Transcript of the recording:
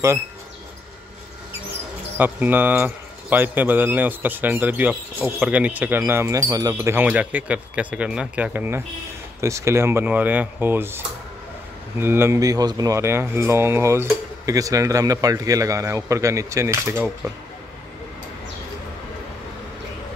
पर अपना पाइप में बदलने, उसका सिलेंडर भी ऊपर का नीचे करना है हमने, मतलब दिखाऊंगा जाके कैसे करना है, क्या करना है। तो इसके लिए हम बनवा रहे हैं होज़, लंबी होज़ बनवा रहे हैं, लॉन्ग होज़, क्योंकि सिलेंडर हमने पलट के लगाना है, ऊपर का नीचे, नीचे का ऊपर।